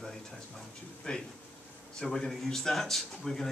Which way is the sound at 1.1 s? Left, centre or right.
Left.